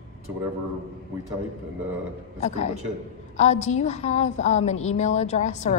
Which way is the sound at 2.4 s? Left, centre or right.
Left.